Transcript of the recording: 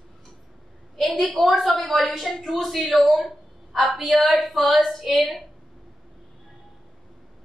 In the course of evolution, true coelom appeared first in.